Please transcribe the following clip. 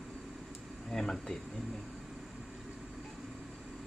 ให้มันติดนิดนึง